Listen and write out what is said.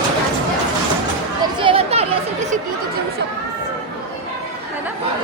तर जेवण भारी असेल तर शिकलं तर जेवू शकतो, है ना?